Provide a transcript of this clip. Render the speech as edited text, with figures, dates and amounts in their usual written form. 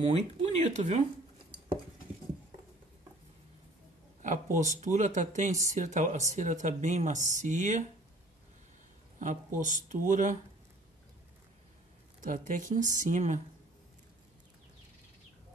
Muito bonito, viu? A postura tá até em cera, a cera tá bem macia. A postura tá até aqui em cima.